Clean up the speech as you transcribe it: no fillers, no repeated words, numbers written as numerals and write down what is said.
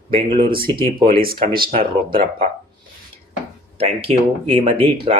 Bengaluru city police commissioner Rudrappa. Thank you. ఈ మధ్య ఇటు.